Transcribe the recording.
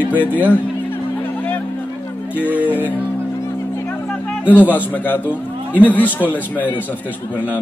Περιπέτεια και δεν το βάζουμε κάτω. Είναι δύσκολες μέρες αυτές που περνάμε.